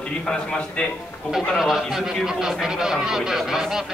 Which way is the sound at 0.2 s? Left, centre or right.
Centre.